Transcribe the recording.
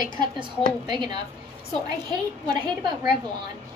They cut this hole big enough. So what I hate about Revlon.